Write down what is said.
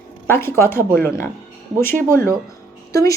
পাখি কথা বলল না। বশির বলল, তুমি।